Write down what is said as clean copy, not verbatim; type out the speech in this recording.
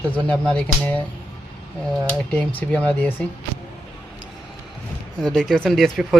জন্য আপনার এখানে একটি এমসিবি আমরা দিয়েছি। দেখতে পাচ্ছেন ডিএসপি 4।